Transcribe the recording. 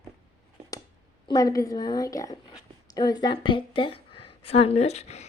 Bana bizim eve gelmiyor. O yüzden pet de saymıyoruz.